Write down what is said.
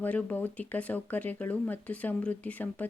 ಅವರು ಭೌತಿಕ ಸೌಕರ್ಯಗಳು ಮತ್ತು ಸಮೃದ್ಧಿ.